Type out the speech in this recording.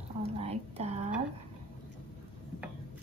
I like that.